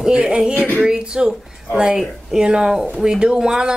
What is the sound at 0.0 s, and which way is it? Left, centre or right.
Speech, centre.